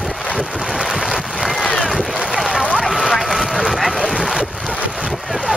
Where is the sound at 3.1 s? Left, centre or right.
Centre.